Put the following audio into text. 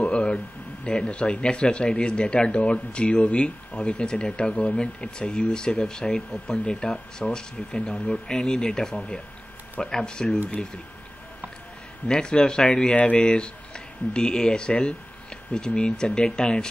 Next website is data.gov, or we can say data government. It's a USA website, open data source. You can download any data from here for absolutely free. Next website we have is DASL, which means the Data and